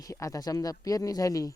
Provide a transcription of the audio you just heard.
आता समजा पेरणी झाली.